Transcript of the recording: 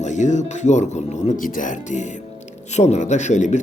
Yorgunluğunu giderdi. Sonra da şöyle bir